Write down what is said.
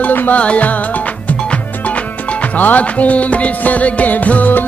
माया साकूं बिसर गे ढोल।